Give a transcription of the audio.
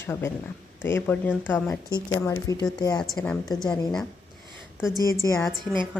হবেন না। তো এ পর্যন্ত আমার কে কে আমার ভিডিওতে আছেন আমি তো জানি না, তো যে যে আছেন এখন।